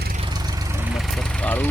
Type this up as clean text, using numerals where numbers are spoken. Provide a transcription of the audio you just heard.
મસ્ત કાળું.